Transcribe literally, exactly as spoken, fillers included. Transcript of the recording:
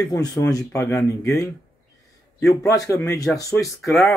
Condições de pagar ninguém. Eu praticamente já sou escravo.